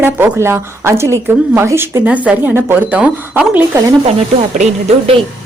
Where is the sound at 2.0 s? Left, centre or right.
Right.